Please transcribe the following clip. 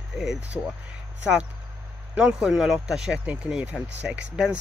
Så att 0708 21 99 56.